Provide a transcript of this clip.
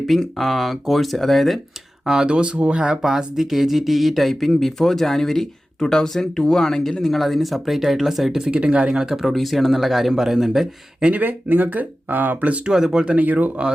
Typing course, അതായത് those who have pass the KGTE typing before January 2002 ആണെങ്കിൽ നിങ്ങൾ അതിന് സെപ്പറേറ്റ് ആയിട്ടുള്ള സർട്ടിഫിക്കറ്റും കാര്യങ്ങളൊക്കെ പ്രൊഡ്യൂസ് ചെയ്യണം എന്നുള്ള കാര്യം പറയുന്നുണ്ട്. എനിവേ, നിങ്ങൾക്ക് +2 അതുപോലെ തന്നെ ഈ ഒരു